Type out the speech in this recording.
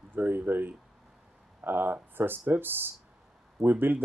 Very, very first steps. We built